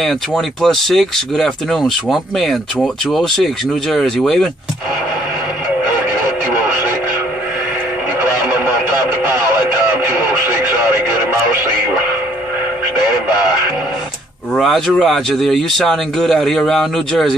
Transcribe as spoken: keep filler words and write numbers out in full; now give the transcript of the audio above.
twenty plus six, good afternoon. Swamp Man, two oh six, New Jersey, waving. two oh six. You climb up on top of the pile that time, two oh six, sounding good in my receiver. Standing by. Roger, roger there. You sounding good out here around New Jersey.